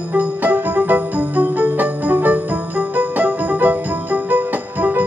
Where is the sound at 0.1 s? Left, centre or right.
Right.